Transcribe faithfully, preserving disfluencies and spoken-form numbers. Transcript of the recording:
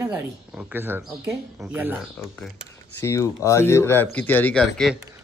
गाड़ी। Okay sir. Okay. Okay sir, okay, see you. आज rap की तैयारी करके।